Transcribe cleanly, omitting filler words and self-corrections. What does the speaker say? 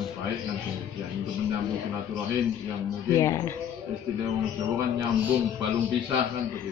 Baik kan demikian untuk menyambung silaturahim yang mungkin istilah wong Jawa kan nyambung balung pisah kan begitu.